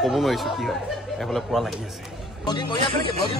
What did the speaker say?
ক'ব নোৱাৰিছোঁ কি হয়, এইফালে পূৰা লাগি আছে।